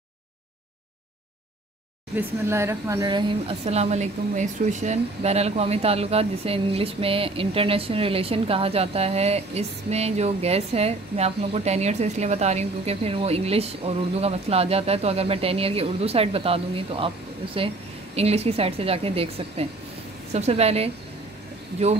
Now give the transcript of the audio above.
बिस्मिल्लाहिर्रहमानिर्रहीम। अस्सलाम वालेकुम। मैं रोशन। बैनुल अक़वामी ताल्लुकात, जिसे इंग्लिश में इंटरनेशनल रिलेशन कहा जाता है, इसमें जो गेस है, मैं आप लोगों को 10 ईयर से इसलिए बता रही हूँ क्योंकि फिर वो इंग्लिश और उर्दू का मसला आ जाता है। तो अगर मैं 10 ईयर की उर्दू साइड बता दूँगी तो आप उसे इंग्लिश की साइड से जाके देख सकते हैं। सबसे पहले जो